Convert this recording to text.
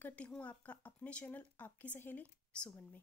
करती हूँ आपका अपने चैनल आपकी सहेली सुमन में।